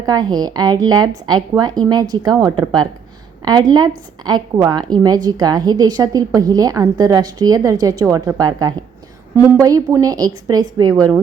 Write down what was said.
आहे ॲडलॅब्स aqua Imagica water park. ॲडलॅब्स aqua Imagica हे देशातील पहिले आंतरराष्ट्रीय दर्जाचे वॉटर पार्क आहे. मुंबई पुणे एक्सप्रेस वेवरून.